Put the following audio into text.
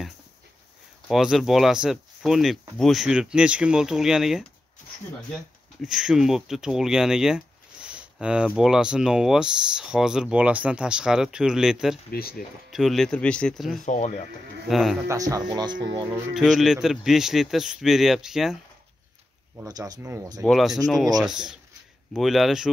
Hozir bolasi полный bo'sh yuribdi. Necha kun bo'ldi tug'ilganiga? 3 kun, aka. 3 kun bo'libdi tug'ilganiga. Bolasi novvos, hozir bolasidan tashqari 4 litr, 5 litr. 4 litr, 5 litrmi? Sog'ilyapti. Bolasidan tashqari bolasi qo'yib yuborildi. 4 litr, 5 litr sut beryapti ekan. Bolachasi novvos. Bolasi novvos. Bo'ylari shu.